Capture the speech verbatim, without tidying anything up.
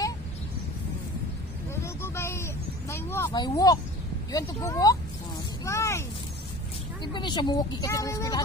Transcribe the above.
We will go by by walk. By walk. You want to go walk? Why? Hindi na siya mo walk. Yeah, we will.